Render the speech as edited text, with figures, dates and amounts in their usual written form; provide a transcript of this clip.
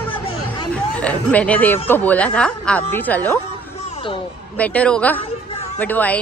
मैंने देव को बोला था आप भी चलो तो बेटर होगा, बट वो आए।